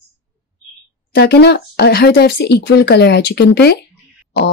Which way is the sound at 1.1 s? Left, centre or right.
Left.